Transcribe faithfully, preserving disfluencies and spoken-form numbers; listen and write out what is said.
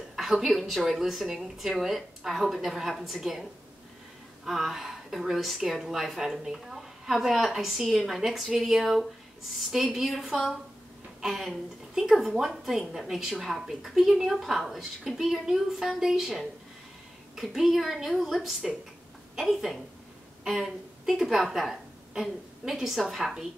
I hope you enjoyed listening to it. I hope it never happens again. Uh, it really scared the life out of me. How about I see you in my next video. Stay beautiful and think of one thing that makes you happy. Could be your nail polish, could be your new foundation, could be your new lipstick, anything. And think about that and make yourself happy.